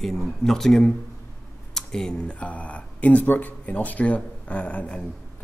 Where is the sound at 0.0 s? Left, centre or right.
Centre.